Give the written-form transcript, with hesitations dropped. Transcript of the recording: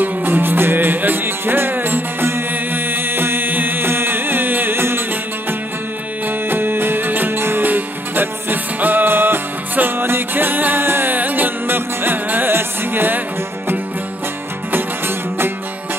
Tez iken. Əpsiz asan iken yanmaq əsgə.